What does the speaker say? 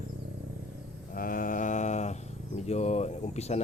Medyo umpisa na.